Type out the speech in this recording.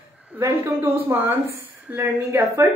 Welcome to Usman's Learning Effort.